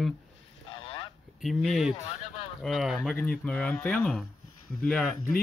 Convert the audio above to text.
Имеет магнитную антенну для